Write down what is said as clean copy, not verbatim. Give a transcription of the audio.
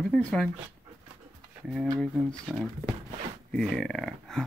Everything's fine. Everything's fine. Yeah.